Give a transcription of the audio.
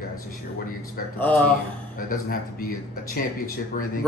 Guys this year? What do you expect of the team? It doesn't have to be a championship or anything.